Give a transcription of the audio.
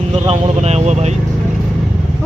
सुंदर रावण बनाया हुआ भाई।